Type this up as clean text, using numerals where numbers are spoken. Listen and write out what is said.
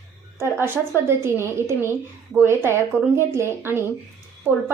तर अशाच पद्धतीने इथे मी गोळे तयार करून घेतले आणि पोलपाट.